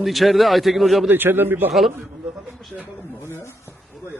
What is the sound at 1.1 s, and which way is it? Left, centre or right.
Speech, right.